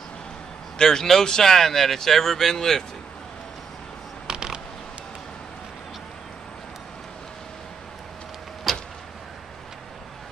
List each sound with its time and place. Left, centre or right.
0.7 s speech: centre
4.3 s a sound: right
8.7 s vehicle: centre